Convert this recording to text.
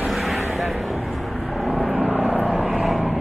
Đây.